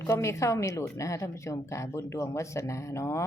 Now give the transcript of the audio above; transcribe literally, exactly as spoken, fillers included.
ก็มีเข้ามีหลุดนะคะท่านผู้ชมค่ะบุญดวงวาสนาเนาะ